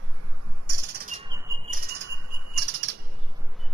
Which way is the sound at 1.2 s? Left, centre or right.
Centre.